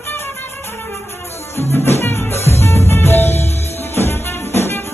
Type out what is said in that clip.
(no speech)